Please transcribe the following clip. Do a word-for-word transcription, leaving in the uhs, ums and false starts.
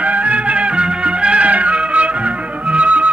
(no speech)